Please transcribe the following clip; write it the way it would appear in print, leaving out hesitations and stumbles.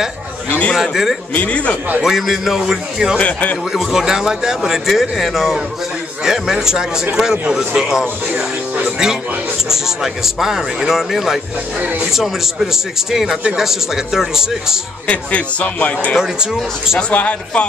When I did it. Me neither. William didn't know, you know, it would go down like that, but it did. And yeah, man, the track is incredible. The beat was just like inspiring. You know what I mean? Like, he told me to spit a 16. I think that's just like a 36. Something like that. 32. That's why I had to follow.